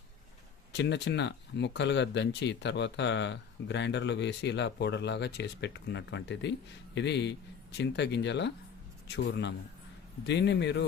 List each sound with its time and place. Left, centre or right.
0.7 s speech: left